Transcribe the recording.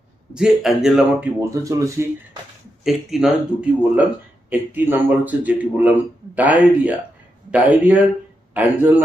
যে অ্যাঞ্জেল নাম্বারটি বলতে চলেছি, একটি নয় দুটি বললাম। একটি নাম্বার হচ্ছে যেটি বললাম ডায়রিয়া। ডায়রিয়ার অ্যাঞ্জেল।